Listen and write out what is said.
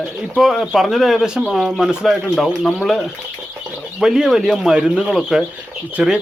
ഇപ്പോൾ പറഞ്ഞത് ഏകദേശം മനസ്സിലായിട്ടുണ്ടാവും. നമ്മൾ വലിയ വലിയ മരുന്നുകളൊക്കെ ചെറിയ